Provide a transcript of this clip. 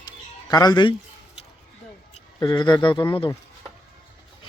কারাল দেই, এটা দাও, তোর দাও।